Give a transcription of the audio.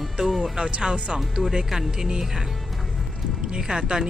ตู้เราเช่าสองตู้ด้วยกันที่นี่ค่ะ นี่ค่ะ ตอน